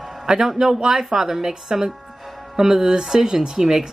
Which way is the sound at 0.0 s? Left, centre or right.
Right.